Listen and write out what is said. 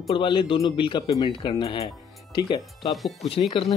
ऊपर वाले दोनों बिल का पेमेंट करना है, ठीक है। तो आपको कुछ नहीं करना।